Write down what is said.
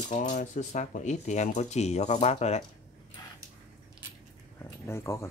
Có xước xác một ít thì em có chỉ cho các bác rồi đấy. Đây có cả.